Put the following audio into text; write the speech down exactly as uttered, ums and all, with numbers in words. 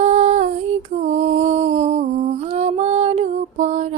গো আমার।